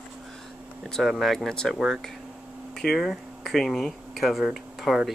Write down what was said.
It's magnets at work. Pure, creamy, covered party.